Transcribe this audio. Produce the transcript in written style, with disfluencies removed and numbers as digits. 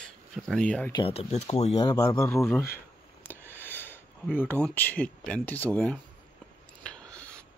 पता नहीं यार क्या तबीयत को हो यार, बार बार रोज रोज। अभी उठा हूँ, 6:35 हो गए हैं।